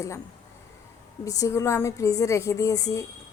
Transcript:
বিচিগুলো আমি ফ্রিজে রেখে দিয়েছি।